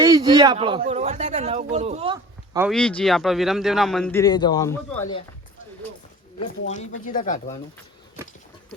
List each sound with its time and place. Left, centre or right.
0.0 s speech: centre
2.6 s a man's voice: centre
6.4 s speech: left